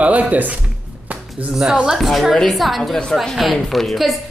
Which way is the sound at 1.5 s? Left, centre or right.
Centre.